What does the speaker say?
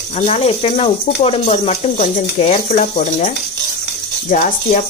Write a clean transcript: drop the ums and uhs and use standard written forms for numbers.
அதனால் எப்பயுமே உப்பு போடும்போது மட்டும் கொஞ்சம் கேர்ஃபுல்லாக போடுங்க, ஜாஸ்தியாக.